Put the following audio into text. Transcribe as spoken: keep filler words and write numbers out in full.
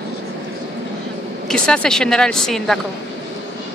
Chissà se scenderà il sindaco.